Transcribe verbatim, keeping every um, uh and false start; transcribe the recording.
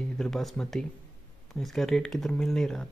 इधर बासमती, इसका रेट किधर मिल नहीं रहा।